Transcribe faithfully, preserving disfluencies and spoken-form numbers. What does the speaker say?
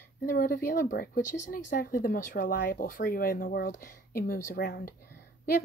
And the road of yellow brick, which isn't exactly the most reliable freeway in the world. It moves around. We have